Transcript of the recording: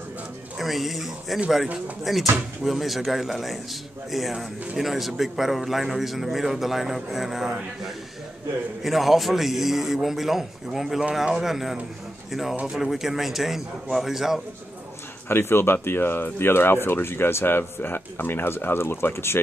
I mean, anybody, any team will miss a guy like Lance. And, you know, he's a big part of the lineup. He's in the middle of the lineup. And, you know, hopefully he won't be long. He won't be long out. And you know, hopefully we can maintain while he's out. How do you feel about the other outfielders you guys have? I mean, how's it look like it's shaped?